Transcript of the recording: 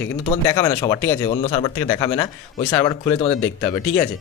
কিন্তু তোমাদের দেখাবে না সবার, ঠিক আছে? অন্য সার্ভার থেকে দেখাবে না, ওই সার্ভার খুলে তোমাদের দেখতে হবে, ঠিক আছে?